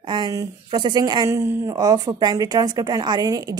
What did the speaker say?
And processing and of primary transcript and RNA,